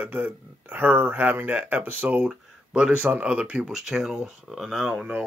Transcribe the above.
Her having that episode, but it's on other people's channels, and I don't know.